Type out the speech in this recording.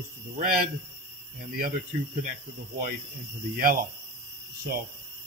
To the red, and the other two connect to the white and to the yellow. So.